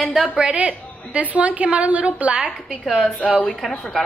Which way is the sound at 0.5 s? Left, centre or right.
Right.